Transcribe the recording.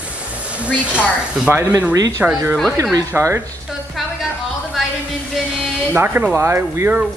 Recharge. The vitamin recharge, you're looking recharged. So it's probably got all the vitamins in it. Not going to lie, we are